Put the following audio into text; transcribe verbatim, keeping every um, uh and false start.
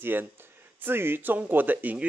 间。至于中国的营运。